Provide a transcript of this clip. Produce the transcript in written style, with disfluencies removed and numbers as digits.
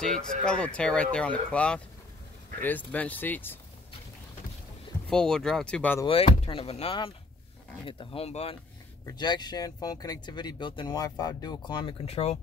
Seats. Got a little tear right there on the cloth. It is the bench seats. Four-wheel drive too, by the way. Turn of a knob. You hit the home button. Projection, phone connectivity, built-in Wi-Fi, dual climate control.